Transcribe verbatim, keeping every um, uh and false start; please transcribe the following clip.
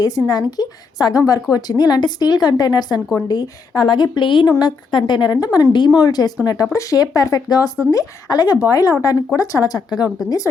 వేసిన దానికి సగం వరకు వచ్చింది. ఇలాంటి స్టీల్ కంటైనర్స్ అనుకోండి, అలాగే ప్లెయిన్ ఉన్న కంటైనర్ అంటే మనం డీమోల్డ్ చేసుకునేటప్పుడు షేప్ పర్ఫెక్ట్గా వస్తుంది, అలాగే బాయిల్ అవడానికి కూడా చాలా చక్కగా ఉంటుంది. సో.